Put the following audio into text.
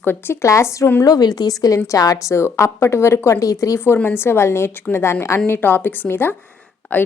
వచ్చి క్లాస్ రూమ్లో వీళ్ళు తీసుకెళ్ళిన చార్ట్స్ అప్పటి వరకు, అంటే ఈ 3-4 మంత్స్లో వాళ్ళు నేర్చుకున్న దాన్ని అన్ని టాపిక్స్ మీద.